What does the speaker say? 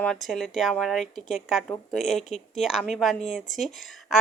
আমার ছেলেটি আমার আরেকটি কেক কাটুক। তো এই কেকটি আমি বানিয়েছি।